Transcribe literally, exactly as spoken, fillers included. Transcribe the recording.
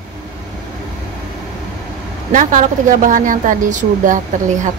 Nah, kalau ketiga bahan yang tadi sudah terlihat